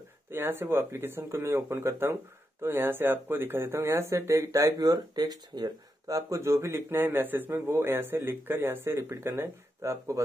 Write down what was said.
तो यहाँ से वो एप्लीकेशन को मैं ओपन करता हूँ। तो यहाँ से आपको दिखा देता हूँ। यहाँ से type your text here, तो आपको जो भी लिखना है मैसेज में वो यहाँ से लिख कर यहाँ से रिपीट करना है। तो आपको।